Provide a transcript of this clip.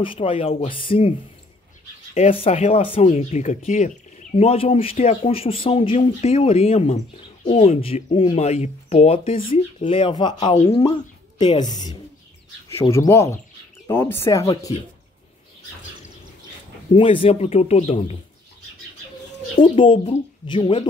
Constrói algo assim, essa relação implica que nós vamos ter a construção de um teorema, onde uma hipótese leva a uma tese. Show de bola? Então observa aqui. Um exemplo que eu estou dando. O dobro de 1 é